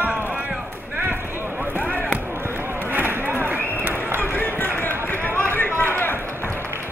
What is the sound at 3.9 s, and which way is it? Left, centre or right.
Run, right.